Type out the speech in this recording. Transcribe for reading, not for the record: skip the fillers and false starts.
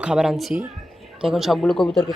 খাবার আনছি। তো এখন সবগুলো কবুতরকে।